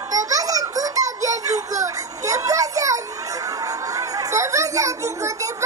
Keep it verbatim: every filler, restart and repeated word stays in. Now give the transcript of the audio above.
Te pasa tú también, digo. Te pasa. Te pasa, digo, te.